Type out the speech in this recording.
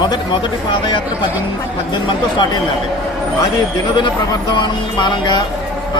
మొదటి పాదయాత్ర 18 మందితో స్టార్ట్ అయిందండి. అది దినదిన ప్రవర్ధమానంగా.